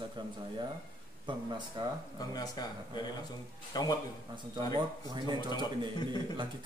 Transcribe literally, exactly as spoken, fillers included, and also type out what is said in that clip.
Instagram saya, Bang Naskah. Bang Naskah. Jadi langsung comot gitu. Langsung comot. Wah, ini yang cocok ini. Ini lagi.